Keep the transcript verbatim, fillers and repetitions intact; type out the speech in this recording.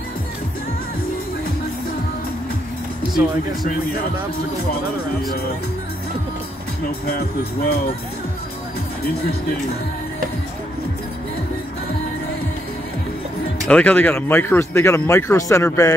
So I guess if we hit an obstacle with another obstacle. The, uh, snow path as well. Interesting. I like how they got a micro. They got a micro center bag.